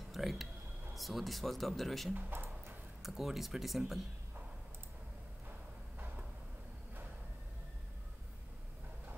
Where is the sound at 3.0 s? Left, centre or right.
Centre.